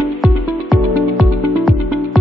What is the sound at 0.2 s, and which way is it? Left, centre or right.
Music, centre.